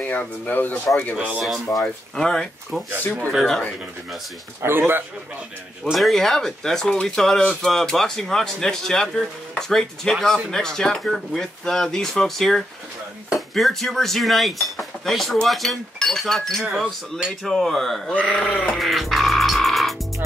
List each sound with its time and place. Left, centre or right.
0.0 s speech: left
1.1 s speech: right
1.4 s speech: centre
4.6 s a man's voice: right
5.9 s speech: centre
18.7 s music: centre